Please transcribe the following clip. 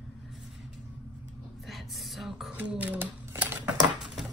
That's so cool.